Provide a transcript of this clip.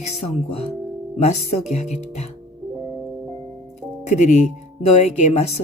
백성과 맞서게 하겠다. 그들이 너에게 맞서.